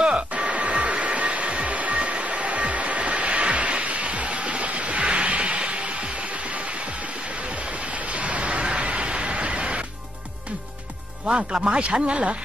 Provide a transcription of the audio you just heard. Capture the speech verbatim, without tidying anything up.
ขว้างกลับมาให้ฉันงั้นเหรอ?